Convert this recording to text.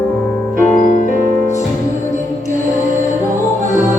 주님께로만.